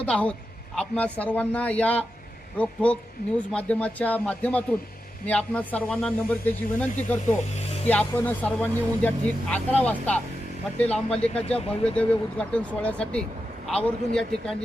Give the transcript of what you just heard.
आहोत. आपणा सर्वांना या रोखठोक न्यूज माध्यमाच्या माध्यमातून मी आपणा सर्वांना नम्रतेची विनंती करतो की आपण सर्वांनी उद्या ठीक 11 वाजता हॉटेल अंबालिकाच्या भव्य दिव्य उद्घाटन सोहळ्यासाठी आवर्जून या ठिकाणी.